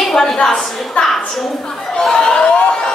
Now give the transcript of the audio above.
管理大师大猪。